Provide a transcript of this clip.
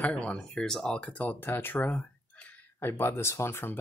Hi everyone, here's Alcatel Tatra. I bought this phone from